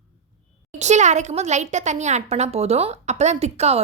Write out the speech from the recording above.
மிக்சியில் அரைக்கும் போது லைட்டாக தண்ணி ஆட் பண்ணால் போதும், அப்போ தான் திக்காக வரும்.